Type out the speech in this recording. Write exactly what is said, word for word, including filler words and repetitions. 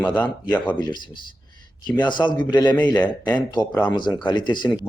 Yapabilirsiniz. Kimyasal gübreleme ile hem toprağımızın kalitesini